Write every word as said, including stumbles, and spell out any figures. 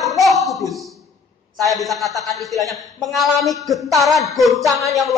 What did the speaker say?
Roh Kudus. Saya bisa katakan istilahnya mengalami getaran, goncangan yang luar.